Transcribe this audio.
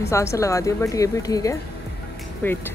हिसाब से लगा दिया, बट ये भी ठीक है। वेट।